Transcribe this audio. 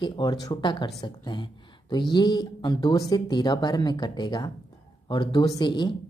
और छोटा कर सकते हैं। तो ये 2 से 13 बार में कटेगा और 2 से ये।